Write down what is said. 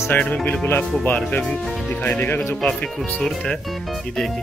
Side में बिल्कुल आपको बाहर का व्यू दिखाई देगा जो काफ़ी खूबसूरत है। ये देखिए।